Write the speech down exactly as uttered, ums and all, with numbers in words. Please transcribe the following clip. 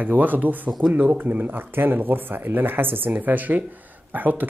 اجي واخده في كل ركن من أركان الغرفة اللي أنا حاسس ان فيها شيء، أحط.